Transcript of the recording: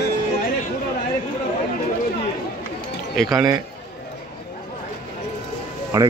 এখানে অনেক।